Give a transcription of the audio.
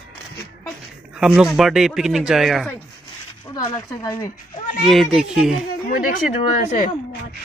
हम लोग birthday picnic जाएगा। ये देखिए।